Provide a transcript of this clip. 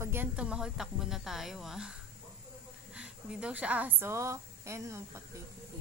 Pag yan tumahol, takbo na tayo ah. Hindi daw siya aso. Ayan, pati.